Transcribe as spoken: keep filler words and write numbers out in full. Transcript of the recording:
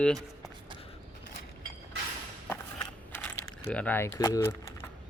คืออะไรคือ